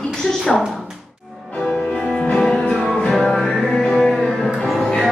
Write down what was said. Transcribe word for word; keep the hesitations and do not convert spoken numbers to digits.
I Krzysztofa.